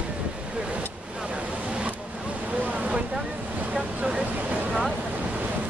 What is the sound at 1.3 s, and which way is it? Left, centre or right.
Waves, right.